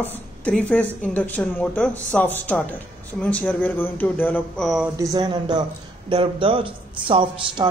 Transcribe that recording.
Three-phase induction motor soft starter. So means here we are going to develop, design and develop the soft starter.